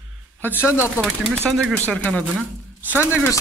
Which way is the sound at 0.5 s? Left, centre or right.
Centre.